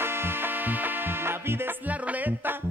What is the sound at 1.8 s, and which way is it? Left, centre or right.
Music, right.